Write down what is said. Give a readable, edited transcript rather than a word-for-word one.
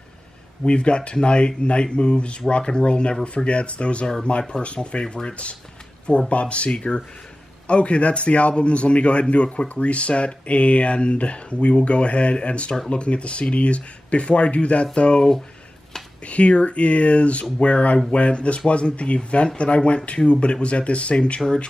We've Got Tonight, Night Moves, Rock and Roll Never Forgets. Those are my personal favorites for Bob Seger. Okay, that's the albums. Let me go ahead and do a quick reset, and we will go ahead and start looking at the CDs. Before I do that, though, here is where I went. This wasn't the event that I went to, but it was at this same church.